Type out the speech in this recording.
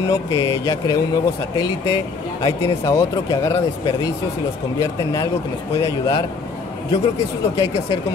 Uno que ya creó un nuevo satélite, ahí tienes a otro que agarra desperdicios y los convierte en algo que nos puede ayudar. Yo creo que eso es lo que hay que hacer como